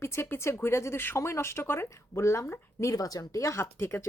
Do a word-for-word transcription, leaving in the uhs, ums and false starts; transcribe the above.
পিছে পিছে ঘুরে যদি সময় নষ্ট করেন, বললাম না, নির্বাচনটি হাত থেকে।